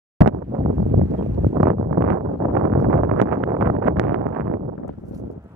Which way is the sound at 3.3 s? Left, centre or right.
Centre.